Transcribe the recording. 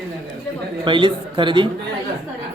पहिलीच खरेदी.